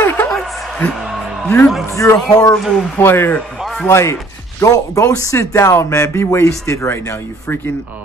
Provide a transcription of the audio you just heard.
You're a horrible player. Flight. Go sit down, man. Be wasted right now. You freaking.